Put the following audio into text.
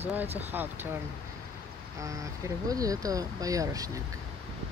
Называется Hawthorn. А в переводе это боярышник.